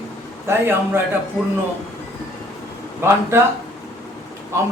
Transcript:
তাই আমরা এটা পূর্ণ গানটা।